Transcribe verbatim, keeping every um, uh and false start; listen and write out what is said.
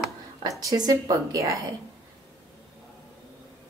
अच्छे से पक गया है।